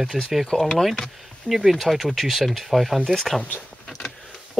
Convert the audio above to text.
This vehicle online and you'll be entitled to £75 discount.